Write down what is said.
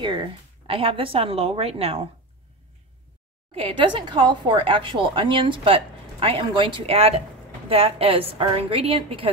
Here, I have this on low right now. Okay, it doesn't call for actual onions, but I am going to add that as our ingredient because